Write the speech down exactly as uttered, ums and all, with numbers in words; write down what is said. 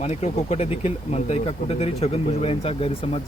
माणिकराव कोकाटे देखील म्हणताय का कुठेतरी छगन भुजबळ यांचा गैरसमज.